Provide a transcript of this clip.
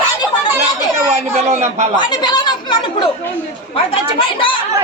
లేకపోతే వాడిని పిలవనంపాలా? వాడిని పిలవనంపుతున్నాను ఇప్పుడు. వాడు చచ్చిపోయిండు.